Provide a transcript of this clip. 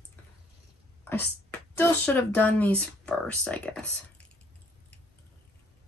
I still should have done these first, I guess.